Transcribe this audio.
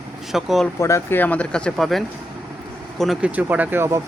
সকল প্রোডাক্টই আমাদের কাছে পাবেন, কোনো কিছু প্রোডাক্টের অভাব।